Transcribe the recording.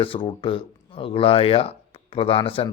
Bus റൂട്ടുകളായ പ്രധാന.